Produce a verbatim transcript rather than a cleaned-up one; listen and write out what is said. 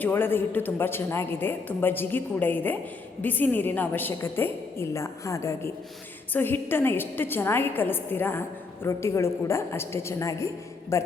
ಜೋಳದ ಹಿಟ್ಟು ತುಂಬ ಚೆನ್ನಾಗಿದೆ, ತುಂಬ ಜಿಗಿ ಕೂಡ ಇದೆ, ಬಿಸಿ ನೀರಿನ ಅವಶ್ಯಕತೆ ಇಲ್ಲ. ಹಾಗಾಗಿ ಸೊ ಹಿಟ್ಟನ್ನು ಎಷ್ಟು ಚೆನ್ನಾಗಿ ಕಲಿಸ್ತೀರಾ, ರೊಟ್ಟಿಗಳು ಕೂಡ ಅಷ್ಟೇ ಚೆನ್ನಾಗಿ ಬರ್ತವೆ.